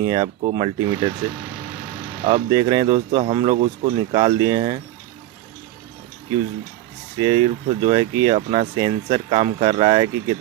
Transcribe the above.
है आपको मल्टीमीटर से। अब देख रहे हैं दोस्तों हम लोग उसको निकाल दिए हैं कि सिर्फ जो है कि अपना सेंसर काम कर रहा है कि।